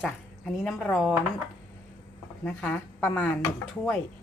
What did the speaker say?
จ้ะอันนี้น้ำร้อน นะคะ ประมาณ1ถ้วย